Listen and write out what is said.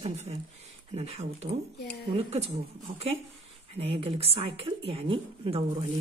أنفال. هنا نحوطو ونكتبوهم. Okay، هنايا قال لك cycle، يعني ندورو عليه.